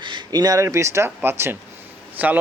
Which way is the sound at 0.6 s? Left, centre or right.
Right.